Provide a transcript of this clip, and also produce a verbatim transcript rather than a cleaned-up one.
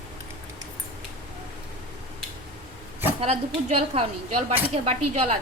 সারা দুপুর জল খাওনি, জল বাটিকে বাটি জল।